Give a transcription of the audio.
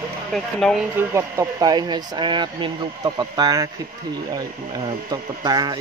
ខាងក្នុងគឺគាត់តុបតែងឲ្យស្អាតមានរូបតុក្កតា Kitty ឲ្យតុក្កតា។